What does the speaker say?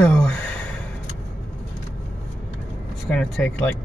So it's gonna take like